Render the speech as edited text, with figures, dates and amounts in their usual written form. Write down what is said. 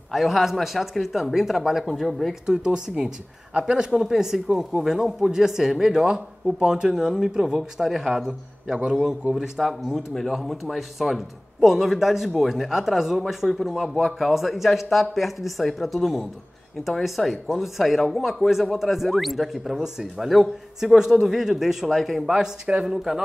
Aí o Raz Machado, que ele também trabalha com jailbreak, tweetou o seguinte: apenas quando pensei que o Unc0ver não podia ser melhor, o Pwn20wnd me provou que estar errado. E agora o Unc0ver está muito melhor, muito mais sólido. Bom, novidades boas, né? Atrasou, mas foi por uma boa causa e já está perto de sair para todo mundo. Então é isso aí. Quando sair alguma coisa, eu vou trazer o vídeo aqui para vocês, valeu? Se gostou do vídeo, deixa o like aí embaixo, se inscreve no canal.